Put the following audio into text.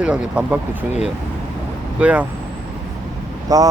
강의 반바퀴 중이에요. 그야. 다.